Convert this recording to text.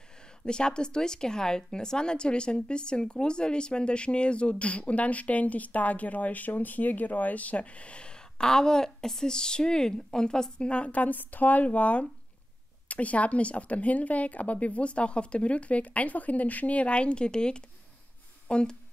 Und ich habe das durchgehalten. Es war natürlich ein bisschen gruselig, wenn der Schnee so und dann ständig da Geräusche und hier Geräusche. Aber es ist schön. Und was ganz toll war, ich habe mich auf dem Hinweg, aber bewusst auch auf dem Rückweg einfach in den Schnee reingelegt und